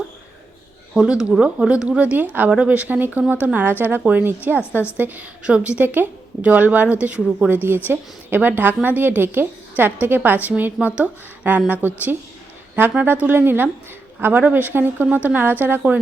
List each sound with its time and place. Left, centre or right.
0.9 s speech: centre
2.1 s a woman's voice: right